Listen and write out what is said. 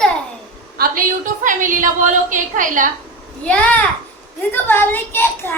आपल्या युट्यूब फॅमिलीला बोलव केक खायला. या, YouTube family, cake.